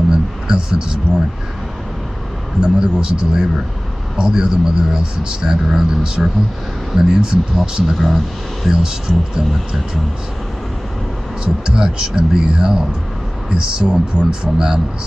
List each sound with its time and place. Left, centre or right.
0.1 s a sound: centre
2.6 s a man's voice: centre
11.4 s a man's voice: centre